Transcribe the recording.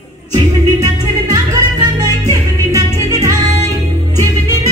যেমনি নাচের নাগর কানাই তেমনি নাচের রাই, যেমনি।